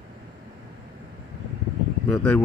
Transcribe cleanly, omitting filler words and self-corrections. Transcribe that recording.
But they